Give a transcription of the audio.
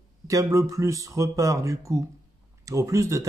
Câble Plus repart du coup au plus de